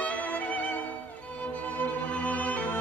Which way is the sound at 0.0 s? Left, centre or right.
Left.